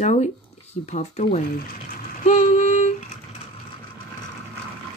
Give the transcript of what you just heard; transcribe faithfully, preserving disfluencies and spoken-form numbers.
So he puffed away.